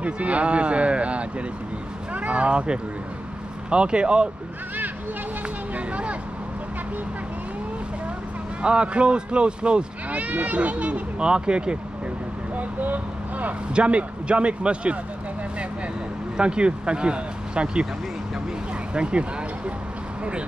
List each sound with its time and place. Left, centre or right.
0.0 s speech: right
5.8 s vehicle: right
8.6 s speech: right
12.5 s speech: right
13.7 s speech: right
16.3 s speech: centre
18.9 s speech: right